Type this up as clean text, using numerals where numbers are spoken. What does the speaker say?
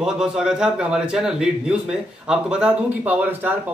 बहुत बहुत स्वागत है आपका हमारे channel lead news में। आपको बता दूं कि पावर स्टार।